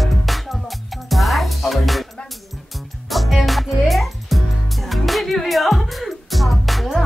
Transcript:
İnşallah tutar. Hop, evet. Geliyor ya. Kalktı.